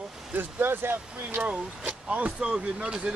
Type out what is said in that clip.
This does have 3 rows. Also, if you notice, it